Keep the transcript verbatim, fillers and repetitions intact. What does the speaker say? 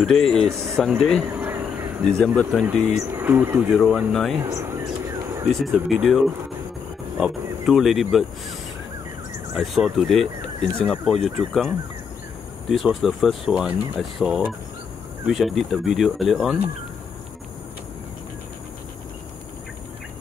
Today is Sunday, December twenty-second, two thousand nine. This is a video of two ladybirds I saw today in Singapore, Yio Chu Kang. This was the first one I saw, which I did a video earlier on.